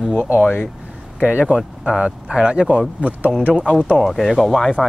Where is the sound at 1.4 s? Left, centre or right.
Centre.